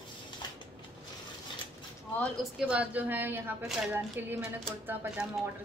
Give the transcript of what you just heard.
और उसके बाद जो है यहाँ पे फैज़ान के लिए मैंने कुर्ता पजामा ऑर्डर।